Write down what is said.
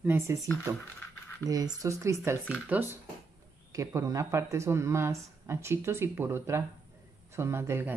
Necesito de estos cristalcitos que por una parte son más anchitos y por otra son más delgaditos.